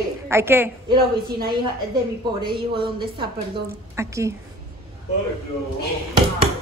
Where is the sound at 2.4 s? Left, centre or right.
Centre.